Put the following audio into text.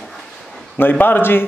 Najbardziej